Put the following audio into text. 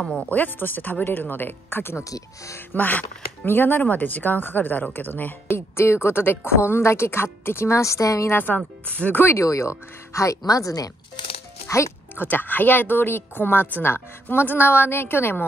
もおやつとして食べれるので、柿の木。まあ、実がなるまで時間かかるだろうけどね。はい、ということで、こんだけ買ってきましたよ、皆さん。すごい量よ。はい、まずね、はい、こちら、早取り小松菜。小松菜はね、去年も